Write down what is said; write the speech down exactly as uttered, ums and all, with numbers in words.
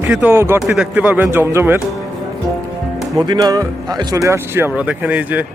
তো ঘরটি দেখতে পারবেন জমজমের। মদিনার চলে আসছি আমরা। দেখেন এই যে।